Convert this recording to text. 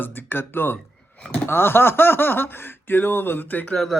Dikkatli ol. Aha, gene olmadı. Tekrardan.